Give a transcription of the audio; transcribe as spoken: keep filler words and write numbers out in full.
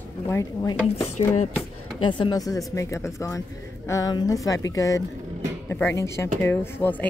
White whitening strips. Yeah, so most of this makeup is gone. Um, this might be good. The brightening shampoo. Well, it's eight.